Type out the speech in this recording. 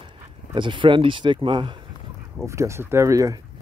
As a friendly stigma of just a terrier.